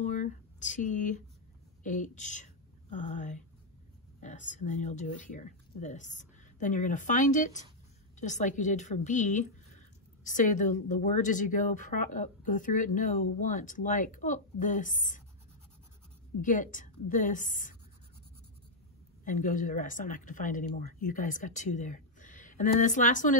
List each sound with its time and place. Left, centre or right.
0.0 s a sound: left
1.8 s speech: left
16.3 s speech: left
19.2 s speech: left